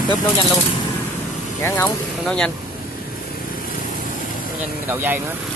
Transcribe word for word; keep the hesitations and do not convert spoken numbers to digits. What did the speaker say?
Cướp nấu nhanh luôn, gắn ống nấu nhanh, nấu nhanh đầu dây nữa.